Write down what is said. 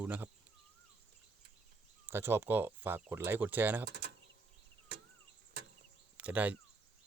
ดูนะครับ ถ้าชอบก็ฝากกดไลค์กดแชร์นะครับ จะได้